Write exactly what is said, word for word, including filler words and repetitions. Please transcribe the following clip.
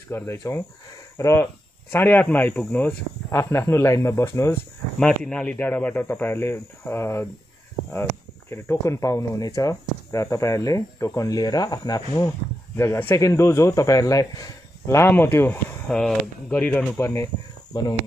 गर्दैछौँ र साढे आठमा आइपुग्नुहोस्, आफ्नो आफ्नो लाइनमा बस्नुहोस्। माथि नाली डाँडाबाट तपाईँहरूले के अरे टोकन पाउनुहुनेछ र तपाईँहरूले टोकन लिएर आफ्नो आफ्नो जग्गा, सेकेन्ड डोज हो, तपाईँहरूलाई लामो त्यो गरिरहनु पर्ने भनौँ।